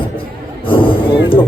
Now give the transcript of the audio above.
โอ้ย